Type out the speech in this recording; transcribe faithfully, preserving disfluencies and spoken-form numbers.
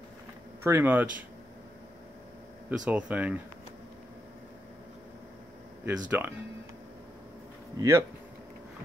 Pretty much this whole thing is done. Yep.